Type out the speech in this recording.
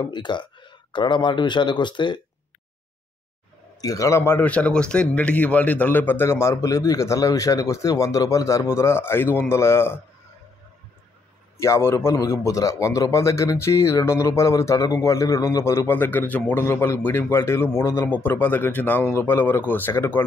ఇక కన్నడ మార్కెట్ విషయానికి వస్తే నిన్నటికి ఇవాళ ధరలు పెద్దగా మార్పు లేదు. ఇక ధరల విషయానికి వస్తే 100 రూపాయలు ప్రారంభ ధర, 550 రూపాయలు ముగింపు ధర. 100 రూపాయల దగ్గర నుంచి 200 రూపాయల వరకు థర్డ్ రకం క్వాలిటీలు, 210 రూపాయల దగ్గర నుంచి 300 రూపాయలకు మీడియం క్వాలిటీలు, 330 రూపాయల దగ్గర నుంచి 400 రూపాయల వరకు సెకండ్ క్వాలిటీ.